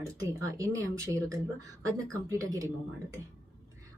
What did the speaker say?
ಮಾಡುತ್ತೆ. ಆ ಎಣ್ಣೆ ಅಂಶ ಇರುತ್ತಲ್ವ, ಅದನ್ನ ಕಂಪ್ಲೀಟಾಗಿ ರಿಮೂವ್ ಮಾಡುತ್ತೆ.